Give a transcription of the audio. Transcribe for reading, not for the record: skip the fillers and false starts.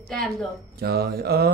Cam rồi. Trời ơi.